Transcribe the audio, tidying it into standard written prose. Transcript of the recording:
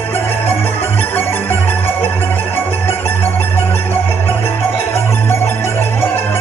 (no speech)